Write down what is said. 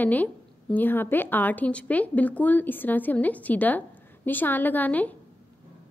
मैंने यहाँ पे 8 इंच पे बिल्कुल इस तरह से हमने सीधा निशान लगाना है।